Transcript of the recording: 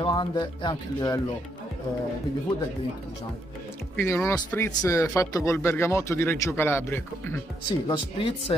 Bevande e anche a livello quindi food e drink, diciamo. Quindi uno spritz fatto col bergamotto di Reggio Calabria. Ecco. Sì, lo spritz.